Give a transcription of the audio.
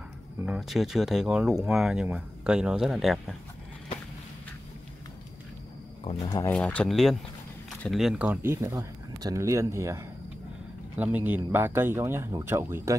Nó chưa thấy có lụ hoa nhưng mà cây nó rất là đẹp này. Còn hài Trần Liên, Trần Liên còn ít nữa thôi. Trần Liên thì 50.000 3 cây các bác nhá, nhổ chậu gửi cây.